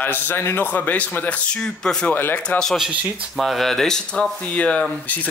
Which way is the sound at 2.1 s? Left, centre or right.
Left.